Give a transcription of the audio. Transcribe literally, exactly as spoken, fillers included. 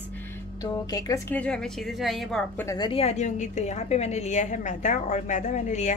तो केक रस के लिए जो हमें चीज़ें चाहिए वो आपको नज़र ही आ रही होंगी। तो यहाँ पे मैंने लिया है मैदा और मैदा मैंने लिया।